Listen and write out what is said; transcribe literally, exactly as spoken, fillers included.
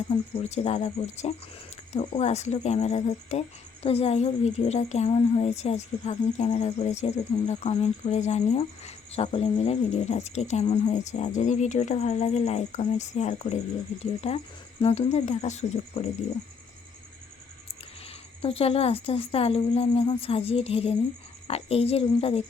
এখন পড়ছে, দাদা পড়ছে, তো ও আসলো ক্যামেরা ধরতে। তো যাই হোক, ভিডিওটা কেমন হয়েছে, আজকে ভাগ্নি ক্যামেরা করেছে, তো তোমরা কমেন্ট করে জানিও সকলে মিলে ভিডিওটা আজকে কেমন হয়েছে। আর যদি ভিডিওটা ভালো লাগে like comment share করে দিও, ভিডিওটা নতুনদের দেখার সুযোগ করে দিও। তো চলো আস্তে আস্তে আলুগুলো আমি এখন সাজিয়ে ঢেলে নিই। আর এই যে রুমটা দেখ।